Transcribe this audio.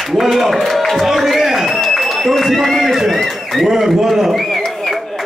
One love. It's over there. Go see my manager. Word, one love.